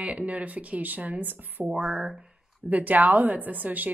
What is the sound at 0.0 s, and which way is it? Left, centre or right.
Speech, right.